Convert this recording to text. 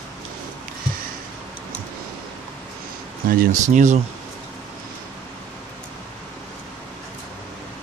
Один снизу.